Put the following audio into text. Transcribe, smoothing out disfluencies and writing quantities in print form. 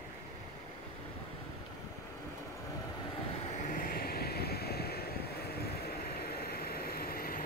(no speech)